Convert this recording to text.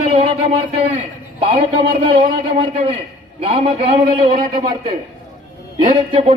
ಹೋರಾಟ ಮಾಡ್ತೇವೆ, ತಾಲೂಕಾ ಮಟ್ಟದಲ್ಲಿ ಹೋರಾಟ ಮಾಡ್ತೇವೆ, ಗ್ರಾಮ ಗ್ರಾಮದಲ್ಲಿ ಹೋರಾಟ ಮಾಡ್ತೇವೆ. ಈ ರೀತಿ.